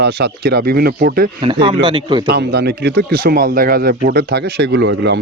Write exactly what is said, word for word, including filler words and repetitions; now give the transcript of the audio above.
সাতক্ষীরা বিভিন্ন পোর্টে মানে এগুলো আমদানিকৃত। আমদানিকৃত কিছু মাল দেখা যায় পোর্টে থাকে, সেগুলো এগুলো।